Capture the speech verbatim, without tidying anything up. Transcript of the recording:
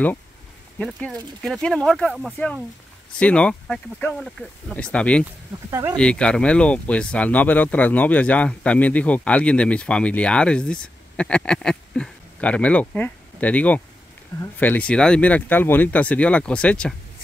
Que, que, que le tiene mejor que demasiado. Sí, ¿no? Hay que buscar lo que, lo, está bien. Lo que está verde. Y Carmelo, pues al no haber otras novias, ya también dijo alguien de mis familiares, dice. Carmelo, ¿Eh? Te digo, Ajá. Felicidades, mira qué tal bonita se dio la cosecha.